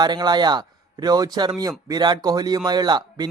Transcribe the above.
താരങ്ങളായ രോഹിത് ശർമ്മയും വിരാട് കോഹ്ലിയുമായുള്ള.